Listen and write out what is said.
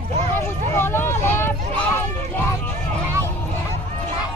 मुझसे बोलो, left right left.